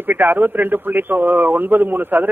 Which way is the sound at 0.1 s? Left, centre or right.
Right.